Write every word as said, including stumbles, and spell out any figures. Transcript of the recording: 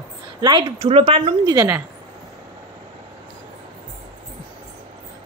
Light ठुलो पार्नु पनि दिँदैन।